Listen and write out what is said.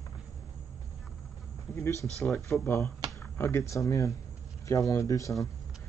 We can do some select football. I'll get some in if y'all want to do some.